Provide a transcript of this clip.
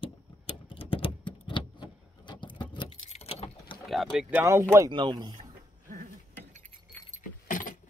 Got Big Donald's waiting on me.